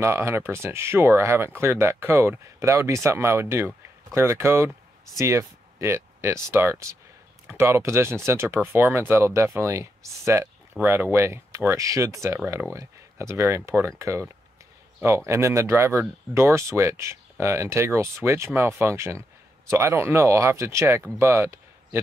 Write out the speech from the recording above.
Not 100% sure. I haven't cleared that code, but that would be something I would do. Clear the code, see if it starts. Throttle position sensor performance, that'll definitely set right away, or it should set right away. That's a very important code. Oh, and then the driver door switch, integral switch malfunction. So I don't know, I'll have to check, but